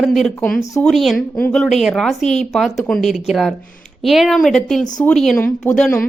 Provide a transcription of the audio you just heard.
அமர்ந்திருக்கும் சூரியன் உங்களுடைய ராசியை பார்த்து கொண்டிருக்கிறார். 7ஆம் இடத்தில் சூரியனும் புதனும்.